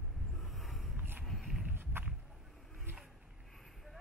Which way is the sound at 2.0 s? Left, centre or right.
Right.